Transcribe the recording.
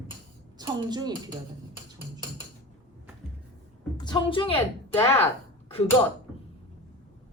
청중이 필요하다는 거예요. 청중. 청중의 that 그것.